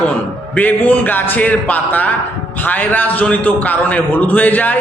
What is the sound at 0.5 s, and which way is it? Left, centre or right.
A man's voice, left.